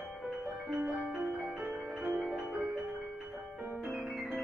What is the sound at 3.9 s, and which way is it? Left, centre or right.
Piano, centre.